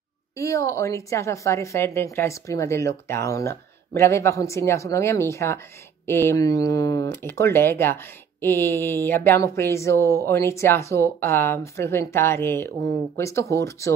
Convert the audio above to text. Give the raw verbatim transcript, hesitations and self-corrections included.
Io ho iniziato a fare Feldenkrais prima del lockdown, me l'aveva consegnato una mia amica e, mm, e collega e abbiamo preso, ho iniziato a frequentare un, questo corso.